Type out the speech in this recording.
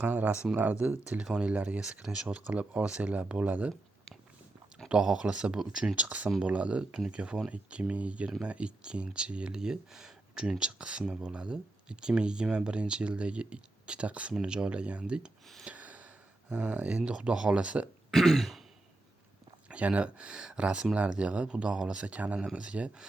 Rasmlarni telefoninglarga skrinshot qilib olsanglar bo'ladi. Xudo xohlasa, bu 3-qism bo'ladi. Tunuka 2022-yilgi 3-qismi bo'ladi. 2021-yildagi ikkita qismini joylagandik. Endi xudo xohlasa yana rasmlarni yig'ib, xudo xohlasa kanalimizga.